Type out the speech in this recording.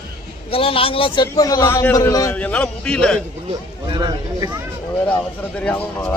இதெல்லாம் நாங்களாம் செட் பண்ணல நண்பர்களே. என்னால முடியல. வேற அவசரம் தெரியாம.